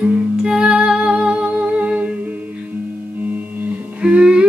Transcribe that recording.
Down.